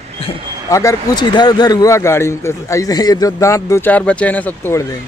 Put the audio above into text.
अगर कुछ इधर उधर हुआ गाड़ी में तो ऐसे ये जो दांत दो चार बचे हैं ना सब तोड़ देंगे।